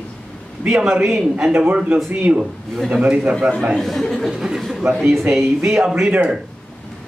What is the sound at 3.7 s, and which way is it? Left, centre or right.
Speech, centre.